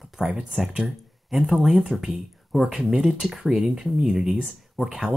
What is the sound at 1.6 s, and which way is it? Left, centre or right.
Speech, centre.